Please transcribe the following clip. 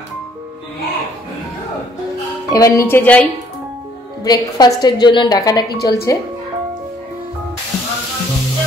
এবার নিচে যাই, ব্রেকফাস্টের জন্য ডাকাডাকি চলছে।